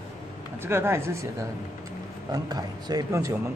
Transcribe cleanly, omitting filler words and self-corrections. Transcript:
啊，这个他也是写的很楷，所以不用紧，我们。